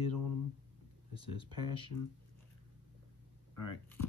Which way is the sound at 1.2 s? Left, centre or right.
Left.